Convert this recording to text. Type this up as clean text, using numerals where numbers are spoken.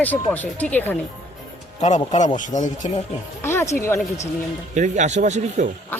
এসে বসে ঠিক এখানে। কারা কারা বসে তাদের কি চেনেন আপনি? হ্যাঁ, চিনি, অনেকে চিনি আমরা। এটা কি আশেপাশেরই কেউ?